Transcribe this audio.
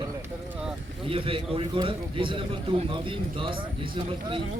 DFA Kozhikode. Jersey number 2 Naveen Das, jersey number 3.